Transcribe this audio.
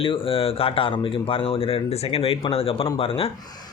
காட்ட ஆரம்பிக்கும். பாருங்கள், கொஞ்சம் 2 செகண்ட் வெயிட் பண்ணதுக்கப்புறம் பாருங்கள்.